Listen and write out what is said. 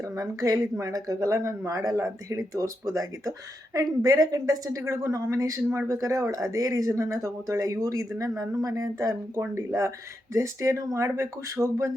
ನನ್ನ ಕೈಯಲ್ಲಿ ಇದು ಮಾಡೋಕ್ಕಾಗಲ್ಲ, ನಾನು ಮಾಡಲ್ಲ ಅಂತ ಹೇಳಿ ತೋರಿಸ್ಬೋದಾಗಿತ್ತು. ಆ್ಯಂಡ್ ಬೇರೆ ಕಂಟೆಸ್ಟೆಂಟ್ಗಳಿಗೂ ನಾಮಿನೇಷನ್ ಮಾಡ್ಬೇಕಾದ್ರೆ ಅವಳು ಅದೇ ರೀಸನನ್ನು ತಗೋತಾಳೆ. ಇವ್ರು ಇದನ್ನು ನನ್ನ ಮನೆ ಅಂತ ಅಂದ್ಕೊಂಡಿಲ್ಲ, ಜಸ್ಟ್ ಏನೋ ಮಾಡಬೇಕು, ಶೋಗೆ ಬಂದು.